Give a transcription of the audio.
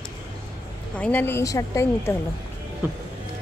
Finally এই শার্টটাই নিতে হলো।